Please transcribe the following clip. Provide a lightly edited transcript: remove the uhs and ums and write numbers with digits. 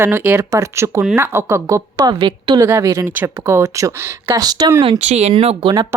ఏర్పరచుకున్న ఒక గొప్ప వ్యక్తులుగా వీరిని చెప్పుకోవచ్చు. కష్టం నుంచి ఎన్నో.